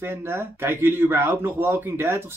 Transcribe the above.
Vinden. Kijken jullie überhaupt nog Walking Dead? Of